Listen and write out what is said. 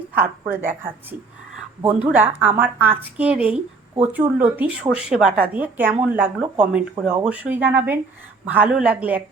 Serve করে দেখাচ্ছি। বন্ধুরা, আমার আজকের এই কচুর লতি সর্ষে বাটা দিয়ে কেমন লাগলো কমেন্ট করে অবশ্যই জানাবেন। ভালো লাগলে একটা